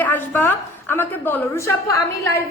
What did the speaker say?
আসবা আমাকে বলো। রুষাপু, আমি লাইভ।